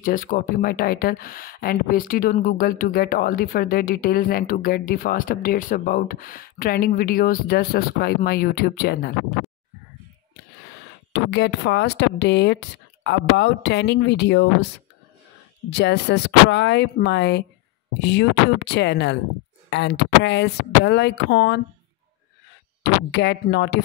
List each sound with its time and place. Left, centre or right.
0.0 s speech: left
11.1 s speech: left
15.7 s speech: left
23.1 s speech: left